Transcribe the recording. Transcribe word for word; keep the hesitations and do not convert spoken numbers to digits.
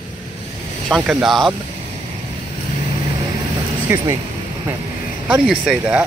Chankanaab. Excuse me, ma'am. How do you say that?